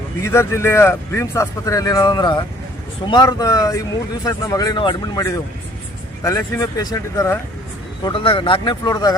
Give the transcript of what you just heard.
ಬೀದರ್ ಜಿಲ್ಲೆಯ ಬ್ರಿಮ್ಸ್ ಆಸ್ಪತ್ರೆಯಲ್ಲಿ ಏನದಂದ್ರೆ ಸುಮಾರು ಈ 3 ದಿವಸ ಆಯ್ತು ನಮ್ಮ ಮಗಳಿಗೆ ನಾವು ಅಡ್ಮಿಟ್ ಮಾಡಿದೆವು. ತಲೆಸೀಮೆ ಪೇಷಂಟ್ ಇದ್ದಾರೆ ಟೋಟಲ್ದಾಗ 4ನೇ ಫ್ಲೋರ್ದಾಗ.